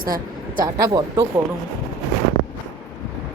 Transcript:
চাটা বড্ড গরম।